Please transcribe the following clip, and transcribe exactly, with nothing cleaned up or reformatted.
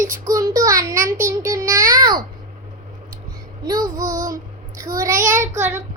పీల్చుకుంటూ అన్నం తింటున్నావు. నువ్వు కూరగాయలు కొనుక్కో.